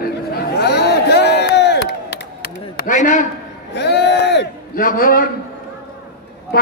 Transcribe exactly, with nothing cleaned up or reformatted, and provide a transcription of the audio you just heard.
তাই না? যখন।